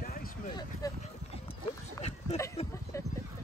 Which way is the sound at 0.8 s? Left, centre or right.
Centre.